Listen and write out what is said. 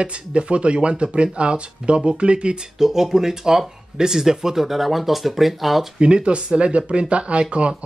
The photo you want to print out, double click it to open it up. This is the photo that I want us to print out. You need to select the printer icon.